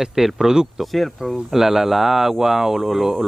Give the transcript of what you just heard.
El producto. Sí, el producto. La agua o